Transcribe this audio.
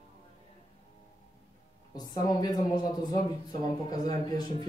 Bo z samą wiedzą można to zrobić, co Wam pokazałem w pierwszym filmie.